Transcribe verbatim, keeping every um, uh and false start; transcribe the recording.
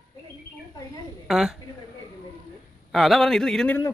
ആ ആ അതാ പറഞ്ഞത്, ഇത് ഇരുന്നിരുന്ന്.